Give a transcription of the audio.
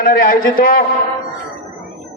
আয়োজিত।